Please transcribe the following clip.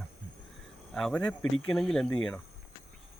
അവരെ പിടിക്കണമെങ്കിൽ എന്ത് ചെയ്യണം?